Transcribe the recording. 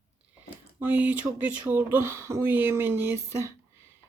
Ay çok geç oldu. Uyuyayım en iyisi.